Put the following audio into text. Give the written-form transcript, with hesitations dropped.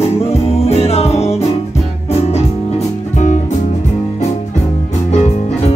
Moving on.